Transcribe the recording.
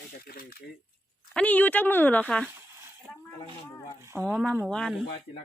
ก็จะได้ไป อันนี้อยู่จักมือเหรอคะ กำลังมาหมู่บ้าน อ๋อ มาหมู่บ้าน ว่าจิรัก